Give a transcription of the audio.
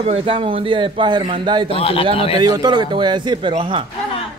Porque estábamos un día de paz, hermandad y tranquilidad. No te digo todo lo que te voy a decir, pero ajá.